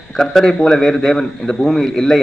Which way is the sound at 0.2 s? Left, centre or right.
Centre.